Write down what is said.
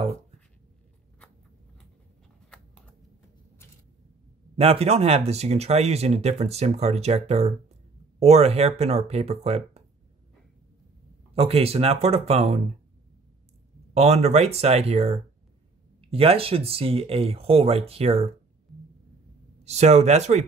Now, if you don't have this, you can try using a different SIM card ejector or a hairpin or a paperclip. Okay, so now for the phone. On the right side here, you guys should see a hole right here. So that's where you